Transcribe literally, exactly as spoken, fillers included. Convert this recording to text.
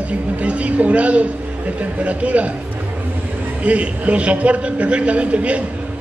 cincuenta y cinco grados de temperatura y lo soportan perfectamente bien.